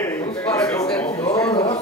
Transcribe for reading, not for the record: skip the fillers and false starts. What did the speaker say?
Vamos para 7 horas.